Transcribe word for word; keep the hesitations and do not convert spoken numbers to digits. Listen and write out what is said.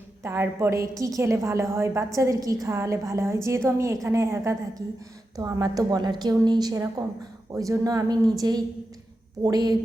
তারপরে কী খেলে ভালো হয়, বাচ্চাদের কী খাওয়ালে ভালো হয়। যেহেতু আমি এখানে একা থাকি, তো আমার তো বলার কেউ নেই সেরকম, ওই জন্য আমি নিজেই পড়ে।